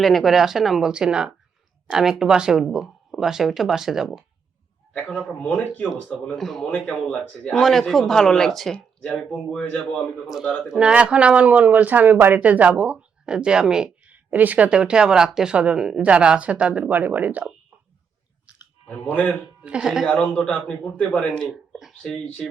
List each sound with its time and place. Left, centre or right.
0.0 s speech: centre
4.9 s a man's voice: centre
6.1 s speech: centre
6.8 s a man's voice: centre
7.6 s a man's voice: centre
10.7 s speech: centre
19.1 s speech: centre
19.6 s speech: centre
20.1 s a man's voice: centre
21.8 s a sound: centre